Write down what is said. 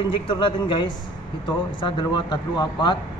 Injector natin guys, ito, isa, dalawa, tatlo, apat.